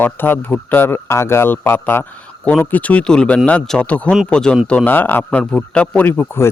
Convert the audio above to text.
অর্থাৎ ভুট্টার আগাল পাতা কোনো কিছুই তুলবেন না যতক্ষণ পর্যন্ত না আপনার ভুট্টা পরিপক্ক হয়ে।